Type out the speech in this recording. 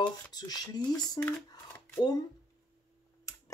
Zu schließen, um